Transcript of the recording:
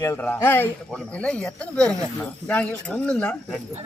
என்ன எத்தனை பேருங்க? நாங்க ஒண்ணுங்களா?